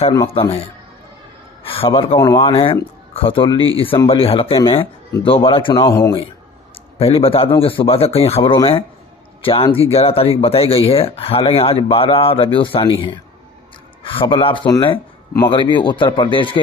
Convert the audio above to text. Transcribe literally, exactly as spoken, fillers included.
खैर मकदम है। खबर का उन्वान है, खतौली असम्बली हलके में दोबारा चुनाव होंगे। पहले बता दूं कि सुबह तक कई खबरों में चांद की ग्यारह तारीख बताई गई है, हालांकि आज बारह रबी सानी है। खबर आप सुन लें, मगरबी उत्तर प्रदेश के।